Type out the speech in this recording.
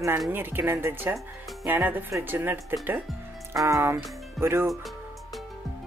നനഞ്ഞിരിക്കണത് എന്താ വെച്ചാൽ ഞാനത് ഫ്രിഡ്ജിൽ നിന്ന് എടുത്തിട്ട് ഒരു